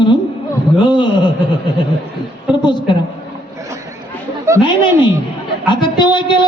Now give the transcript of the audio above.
म्हणून. प्रपोज करा. नाही नाही नाही, आता तेव्हा केलं.